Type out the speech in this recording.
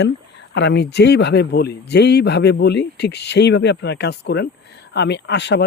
আর আমি যেইভাবে বলি ঠিক সেইভাবে আপনারা কাজ করেন। আমি আশাবাদী।